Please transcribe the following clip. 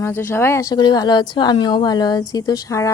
আছো সবাই? আশা করি ভালো আছো, আমিও ভালো আছি। তো সারা